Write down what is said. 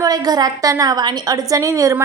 घरात तणाव आणि अडचणी निर्माण.